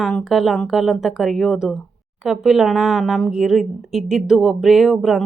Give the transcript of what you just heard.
Uncle uncle ಅಂತ ಕರೆಯೋದು. ಕಪಿಲ್ ಅಣ್ಣ ನಮ್ಗೆ ಇದ್ದಿದ್ದು ಒಬ್ಬರೇ ಒಬ್ರು.